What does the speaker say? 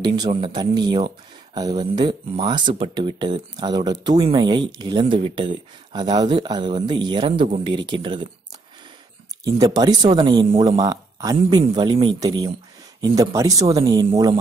அப்படின்னு சொன்ன தண்ணியோ அது மாசுபட்டு விட்டது, அதோட தூய்மையை இழந்து விட்டது, அதாவது அது இறந்து கொண்டிருக்கின்றது. இந்த பரிசோதனையின் மூலமா அன்பின் வலிமை தெரியும். இந்த பரிசோதனையின் மூலமா.